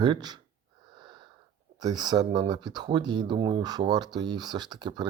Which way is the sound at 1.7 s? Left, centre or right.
Centre.